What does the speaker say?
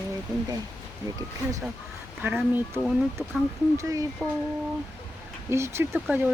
넓은데 이렇게 펴서 바람이 또 오늘 또 강풍주의보 27도까지.